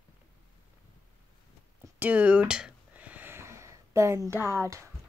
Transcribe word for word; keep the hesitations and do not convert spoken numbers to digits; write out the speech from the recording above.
Dude. Then Dad.